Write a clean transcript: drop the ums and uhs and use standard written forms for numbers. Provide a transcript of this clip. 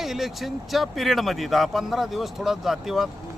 इलेक्शनच्या पिरियडमध्ये 10-15 दिवस थोडा जातीवाद.